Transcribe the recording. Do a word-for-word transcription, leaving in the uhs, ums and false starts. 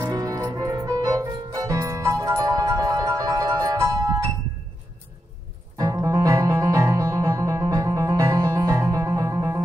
(no speech)